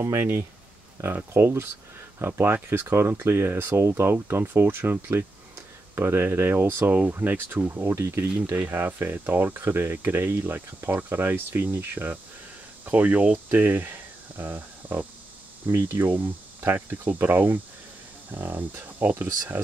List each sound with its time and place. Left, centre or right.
0.0 s speech: right
1.1 s speech: right
5.9 s speech: right
7.1 s speech: right
8.6 s speech: right